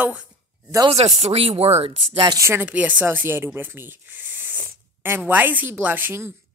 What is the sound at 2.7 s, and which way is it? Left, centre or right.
Speech, right.